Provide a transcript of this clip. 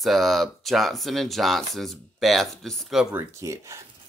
Johnson & Johnson's Bath Discovery Kit.